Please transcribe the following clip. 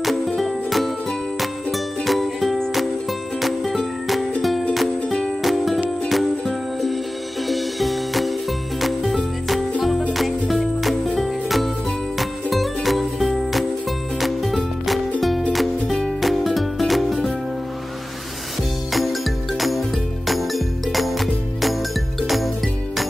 (no speech)